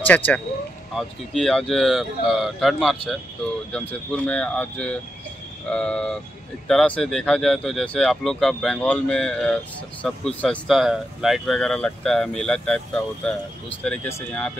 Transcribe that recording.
अच्छा। आज क्योंकि आज 3 मार्च है, तो जमशेदपुर में आज एक तरह से देखा जाए तो जैसे आप लोग का बंगाल में सब कुछ सजता है, लाइट वगैरह लगता है, मेला टाइप का होता है, उस तरीके से यहाँ पे।